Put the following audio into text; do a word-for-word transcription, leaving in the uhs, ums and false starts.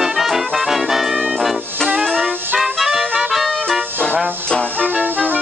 (no speech)